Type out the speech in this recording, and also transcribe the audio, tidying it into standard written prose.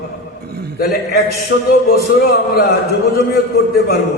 তাহলে 100 বছরও আমরা যুব জমিয়ত করতে পারবো।